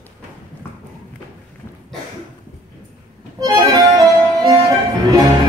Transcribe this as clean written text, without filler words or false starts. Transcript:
(no speech)